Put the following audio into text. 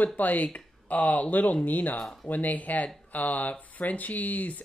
With like Little Nina when they had Frenchies.